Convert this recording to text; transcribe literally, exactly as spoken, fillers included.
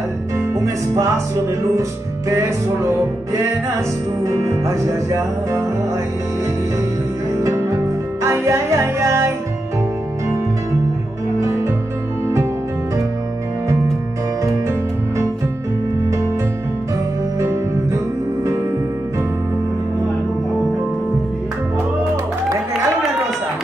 Un espacio de luz que solo llenas tú. Ay, ay, ay. Ay, ay, ay, ay. Les regalo una rosa.